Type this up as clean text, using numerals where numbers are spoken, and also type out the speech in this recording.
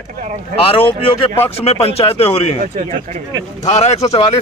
आरोपियों के पक्ष में पंचायतें हो रही हैं। धारा 144।